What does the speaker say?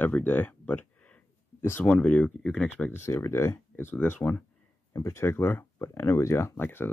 Every day, but this is one video you can expect to see every day. It's this one in particular. But anyways, yeah, like I said,